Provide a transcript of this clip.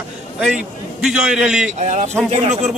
এই বিজয় র্যালি সম্পূর্ণ করব।